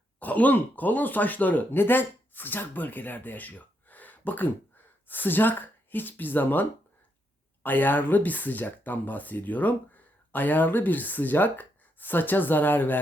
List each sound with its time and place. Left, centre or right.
0.2 s speech: left